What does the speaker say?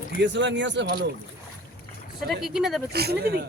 DSLR নিয়ে আসলে ভালো হতো। সেটা কি কিনে দেবে? তুই কিনে দিবি?